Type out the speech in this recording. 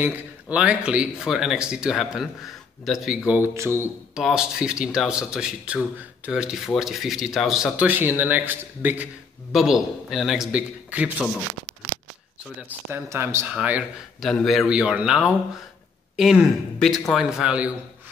Likely for NXT to happen that we go to past 15,000 Satoshi to 30, 40, 50,000 Satoshi in the next big bubble, in the next big crypto bubble. So that's 10 times higher than where we are now in Bitcoin value.